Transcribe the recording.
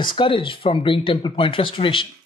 Discouraged from doing temple point restoration.